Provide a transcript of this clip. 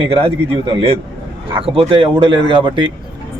నీకు రాజకీయ జీవితం లేదు. కాకపోతే ఎవడో లేదు కాబట్టి.